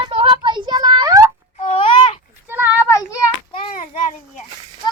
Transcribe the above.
ડોહા, પૈસા લાયો? ઓવે. ચલો, આ પૈસા. 3000 રૂપિયા.